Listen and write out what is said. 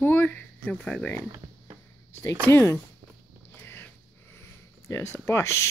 Four, no Green. Stay tuned. There's a brush.